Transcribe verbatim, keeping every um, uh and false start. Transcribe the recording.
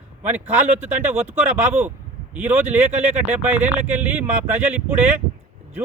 వాని కాళ్ళు ఒత్తుతంటే ఒత్తుకోరా బాబు. ఈరోజు లేక లేక డెబ్బై ఐదేళ్ళకెళ్ళి మా ప్రజలు ఇప్పుడే.